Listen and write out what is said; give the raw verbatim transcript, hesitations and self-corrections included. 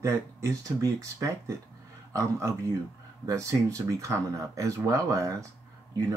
that is to be expected, um, of you that seems to be coming up, as well as, you know,